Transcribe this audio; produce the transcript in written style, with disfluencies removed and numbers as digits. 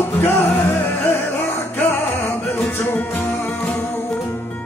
Que la cameluchona.